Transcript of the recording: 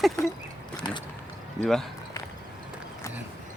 Di ba?